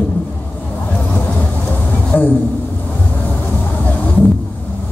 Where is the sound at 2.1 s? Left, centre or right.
Left.